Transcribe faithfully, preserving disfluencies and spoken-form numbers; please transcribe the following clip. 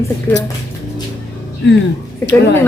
ใส่เกลือ อืม ใส่เกลือนิดนึง